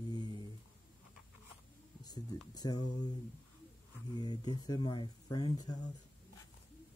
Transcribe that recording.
Yeah. So yeah, this is my friend's house.